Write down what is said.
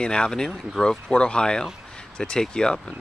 Avenue in Groveport, Ohio. To take you up and